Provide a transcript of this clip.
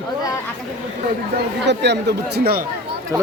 কি করতে আমি তো বুঝছি না।